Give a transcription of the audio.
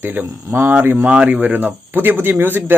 മാറി മാറി വരുന്ന പുതിയ പുതിയ മ്യൂസിക്.